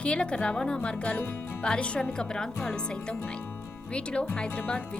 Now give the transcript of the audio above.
కీలక రవాణా మార్గాలు, పారిశ్రామిక ప్రాంతాలు సైతం ఉన్నాయి. వీటిలో హైదరాబాద్,